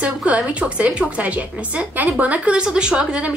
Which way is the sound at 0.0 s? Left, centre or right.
Centre.